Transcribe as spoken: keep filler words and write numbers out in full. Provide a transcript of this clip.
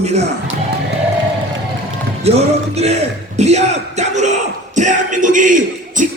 여러분들의 피와 땀으로 대한민국이.